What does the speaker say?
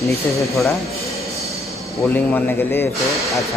नीचे से थोड़ा वेल्डिंग मारने के लिए इसको अच्छा।